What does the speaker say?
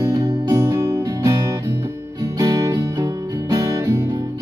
(no speech)